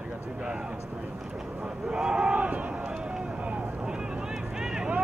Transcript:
They got two guys against three.